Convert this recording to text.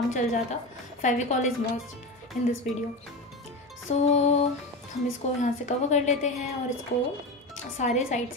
चल जाता। Fevicol is must in this video. So हम इसको यहाँ से कवर कर लेते हैं और इसको सारे साइड।